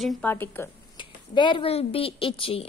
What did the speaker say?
Particle. There will be itching.